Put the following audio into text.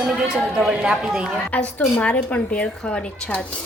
બની ગઈ છે તો ધવલને આપી દઈએ. આજ તો મારે પણ ભેળ ખાવાની ઈચ્છા હતી.